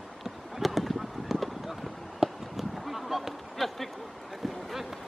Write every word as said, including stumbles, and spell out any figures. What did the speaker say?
Yes, pick.